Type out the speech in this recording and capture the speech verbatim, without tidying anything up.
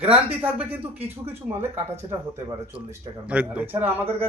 Guarantee থাকবে, কিন্তু কিছু কিছু মালে কাটাছেটা হতে পারে চল্লিশ টাকার মালে। আর একদম। এছাড়া আমাদের কাছে।